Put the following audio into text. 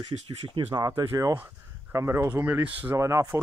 Jistě všichni znáte, že jo? Chamaerops humilis, zelená forma.